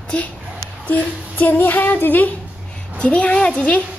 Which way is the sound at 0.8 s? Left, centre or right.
Left.